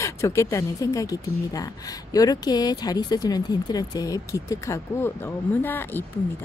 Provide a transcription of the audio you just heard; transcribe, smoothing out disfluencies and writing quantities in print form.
좋겠다는 생각이 듭니다. 이렇게 잘 있어주는 덴트라잼 기특하고 너무나 이쁩니다.